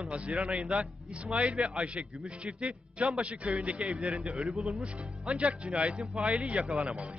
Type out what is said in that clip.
Haziran ayında İsmail ve Ayşe Gümüş çifti Çambaşı köyündeki evlerinde ölü bulunmuş ancak cinayetin faili yakalanamamış.